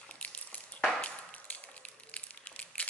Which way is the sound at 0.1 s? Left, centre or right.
Left.